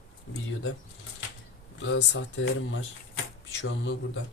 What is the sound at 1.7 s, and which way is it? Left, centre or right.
Speech, left.